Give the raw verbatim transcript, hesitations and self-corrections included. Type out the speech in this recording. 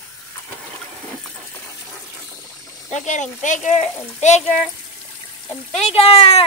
They're getting bigger and bigger and bigger.